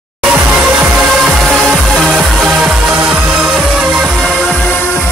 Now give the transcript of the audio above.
(no speech)